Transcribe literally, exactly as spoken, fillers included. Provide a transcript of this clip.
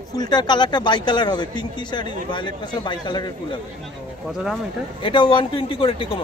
ফুলটার কালারটা by colour হবে, pinkish আর violet মেশানো বাই কালারের ফুল হবে। কত দাম এটা? এটা ওয়ান টোয়েন্টি করে টেকোমা।